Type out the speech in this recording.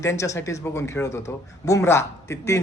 त्यांच्यासाठीच बघून खेळत होतो. बुमरा ते तीन.